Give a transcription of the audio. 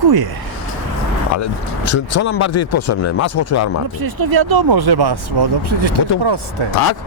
Ale co nam bardziej jest potrzebne, masło czy armaty? No przecież to wiadomo, że masło, no przecież to jest proste. Tak?